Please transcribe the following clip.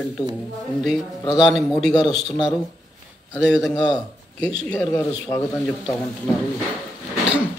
ఉంది. ప్రధాని మోడీ గారు వస్తున్నారు. అదేవిధంగా కేసీఆర్ గారు స్వాగతం చెప్తా ఉంటున్నారు.